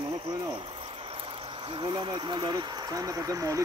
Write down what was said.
غلامه پول ناره. این غلام احتمال داره چند نفر مالک.